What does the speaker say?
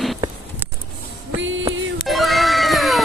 We will.